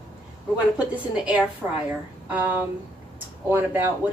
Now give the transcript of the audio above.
We're going to put this in the air fryer on about, what